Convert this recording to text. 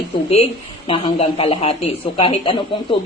Tubig na hanggang kalahati. So kahit ano pong tubig.